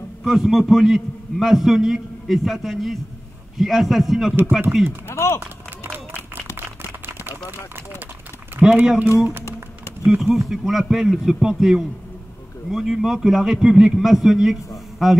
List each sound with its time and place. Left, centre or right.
0.2 s a man's voice: centre
5.0 s speech: left
5.4 s run: right
8.6 s speech: right
9.4 s typing: left
10.0 s a man's voice: centre